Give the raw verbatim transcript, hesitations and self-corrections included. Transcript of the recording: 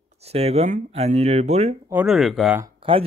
세금 안일불 오를가.